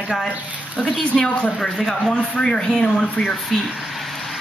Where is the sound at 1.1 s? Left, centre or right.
Centre.